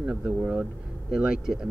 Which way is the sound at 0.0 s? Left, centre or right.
Right.